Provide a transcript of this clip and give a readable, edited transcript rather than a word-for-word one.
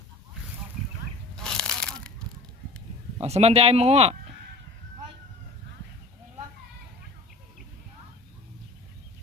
Asa man di ay mo nga?